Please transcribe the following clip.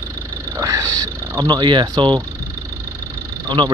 I'm not, yeah, so I'm not.